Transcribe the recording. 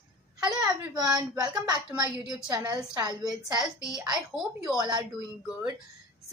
Hello everyone, welcome back to my YouTube channel Style with Selfie. I hope you all are doing good.